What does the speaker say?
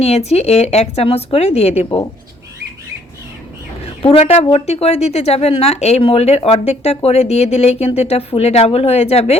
নিয়েছি, এর 1 চামচ করে দিয়ে দেব। পুরোটা ভর্তি করে দিতে যাবেন না, এই মোল্ডের অর্ধেকটা করে দিয়ে দিলেই কিন্তু এটা ফুলে ডাবল হয়ে যাবে।